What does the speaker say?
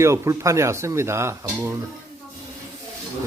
불판이 왔습니다. 한번.